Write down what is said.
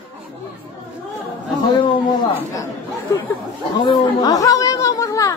आखावे मखला। आखावे मखला।